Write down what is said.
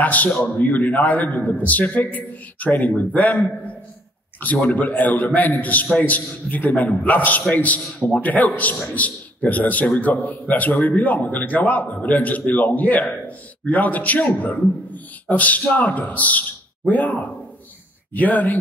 NASA on Reunion Island in the Pacific, training with them, because he wanted to put elder men into space, particularly men who love space and want to help space, because I say that's where we belong. We're going to go out there. We don't just belong here. We are the children of stardust. We are. Yearning.